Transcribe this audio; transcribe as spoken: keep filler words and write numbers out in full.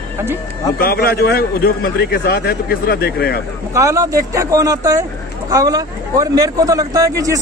हाँ जी, मुकाबला जो है उद्योग मंत्री के साथ है, तो किस तरह देख रहे हैं आप? मुकाबला देखते हैं कौन आता है मुकाबला। और मेरे को तो लगता है कि जिस।